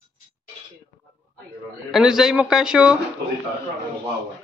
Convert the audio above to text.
Ano sa'yo mo, Kasyo? Tosi tarkkaan.